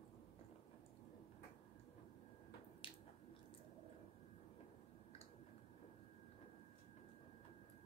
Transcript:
(no speech)